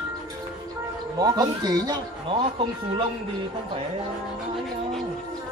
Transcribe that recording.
Nó không chỉ nhá. Nó không xù lông thì không phải nó ấy đâu.